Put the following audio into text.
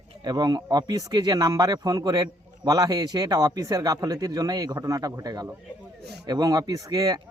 এবং অফিসকে যে নাম্বারে ফোন করে বলা হয়েছে, এটা অফিসের গাফলতির জন্য এই ঘটনাটা ঘটে গেল। এবং অফিসকে